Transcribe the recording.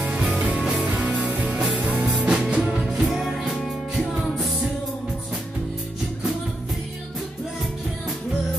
Gonna get consumed. You're gonna feel the black and blue.